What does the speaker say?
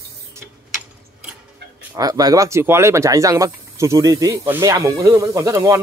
Đấy, về các bác chịu khó lấy bàn chải đánh răng các bác chùi chùi đi tí, còn me mủng cái thứ vẫn còn rất là ngon.